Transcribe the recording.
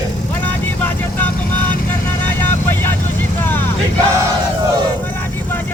मराठी भाषेचा अपमान करणारा या भैया जोशीचा. मराठी भाषेचा.